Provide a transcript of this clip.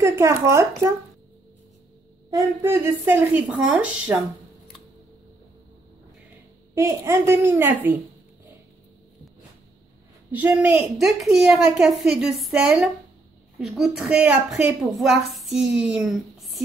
Quelques carottes, un peu de céleri branche et un demi-navet. Je mets 2 cuillères à café de sel. Je goûterai après pour voir si